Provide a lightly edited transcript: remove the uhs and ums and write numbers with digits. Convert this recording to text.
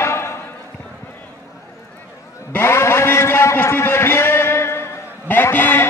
दोनों के बीच में आप कुश्ती देखिए, बहुत ही।